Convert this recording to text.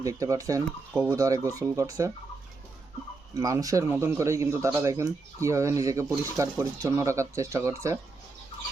দেখতে পাচ্ছেন কবুতরে গোসল করছে, মানুষের মতন করেই কিন্তু তারা দেখেন কীভাবে নিজেকে পরিষ্কার পরিচ্ছন্ন রাখার চেষ্টা করছে।